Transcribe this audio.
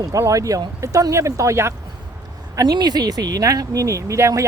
ก็100เดียวไอ้ต้นเนี้ยเป็นตอยักษ์ อันนี้มีสี่สีนะ มีนี่ มีแดงพญา